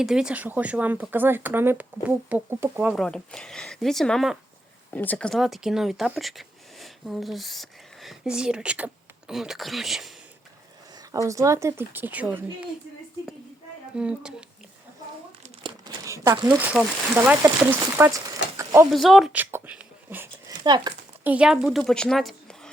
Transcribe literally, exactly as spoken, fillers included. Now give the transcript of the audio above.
І дивіться, що хочу вам показати, кроме покупок, покупок в Аврорі. Дивіться, мама заказала такі нові тапочки. От з зірочка. От, короче. А у Злати такі чорні. От. Так, ну що, давайте приступати к обзорчику. Так, і я буду починати.